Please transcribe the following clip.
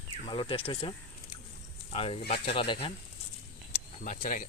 ভালো টেস্ট হয়েছে। আর এই বাচ্চাটা দেখেন, বাচ্চারা।